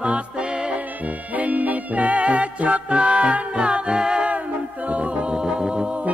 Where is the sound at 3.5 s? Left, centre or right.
Right.